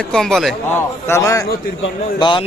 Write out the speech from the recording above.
কম বলে, তার মানে 52।